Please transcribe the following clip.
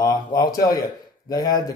Well, I'll tell you, they had the